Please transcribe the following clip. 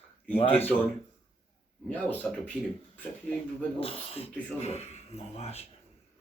I Właśnie. tytoń. Miał ostatnio pili, przepili we dwóch z 1000 zł. No właśnie.